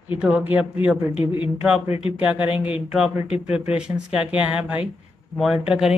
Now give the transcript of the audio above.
ये तो हो गया pre operative. Intra operative क्या करेंगे? Intra operative preparations क्या क्या है भाई? मॉनिटर करेंगे।